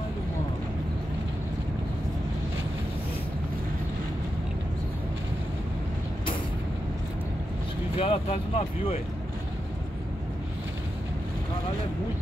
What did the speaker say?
Mano. Acho que vieram atrás do navio aí. Caralho, é muito.